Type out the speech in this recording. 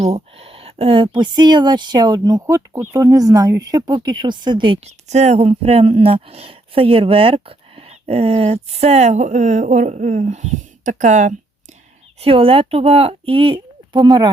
Посіяла ще одну ходку, то не знаю, ще поки що сидить. Це гомфрена феєрверк, це така фіолетова і помаранчева.